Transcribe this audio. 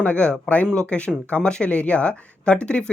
Nagar prime location commercial area 33.